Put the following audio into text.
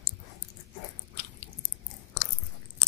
(no speech)